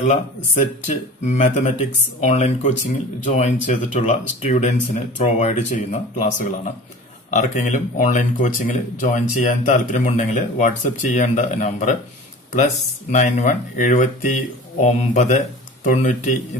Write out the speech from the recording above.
Kerala set mathematics online കോച്ചിങ്ങിൽ join ചെയ്തിട്ടുള്ള സ്റ്റുഡൻസിന് provide ചെയ്യുന്ന ക്ലാസ്സുകളാണ്. ആർക്കെങ്കിലും ഓൺലൈൻ കോച്ചിങ്ങിൽ ജോയിൻ ചെയ്യാൻ താല്പര്യമുണ്ടെങ്കിൽ വാട്സപ്പ് ചെയ്യേണ്ട നമ്പർ +91 79 90.